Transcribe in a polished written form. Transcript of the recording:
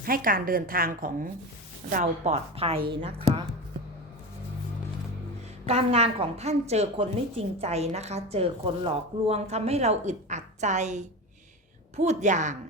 ให้การเดินทางของ เราปลอดภัยนะคะ การงานของท่านเจอคนไม่จริงใจนะคะ เจอคนหลอกลวงทำให้เราอึดอัดใจ พูดอย่าง